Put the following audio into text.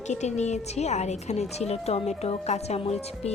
কেটে নিয়েছি। আর এখানে ছিল টমেটো, কাঁচামরিচ,